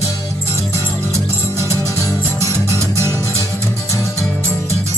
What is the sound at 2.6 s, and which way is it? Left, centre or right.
Music, right.